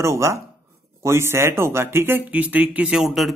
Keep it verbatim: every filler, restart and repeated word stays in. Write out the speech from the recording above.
होगा, कोई सेट होगा, ठीक है, किस तरीके से ऑर्डर।